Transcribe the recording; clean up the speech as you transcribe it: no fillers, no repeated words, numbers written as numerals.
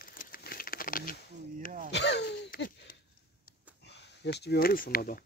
Нихуя. Я ж тебе говорю, что надо.